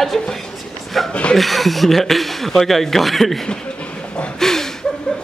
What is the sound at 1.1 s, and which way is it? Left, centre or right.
Speech, left.